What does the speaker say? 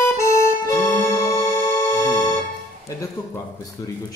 1, 2. Ed ecco qua questo rigo.